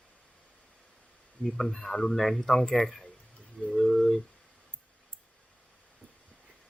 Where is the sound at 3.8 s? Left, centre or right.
Left.